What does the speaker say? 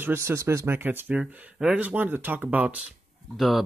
Rich Space Mad Cat Sphere, and I just wanted to talk about the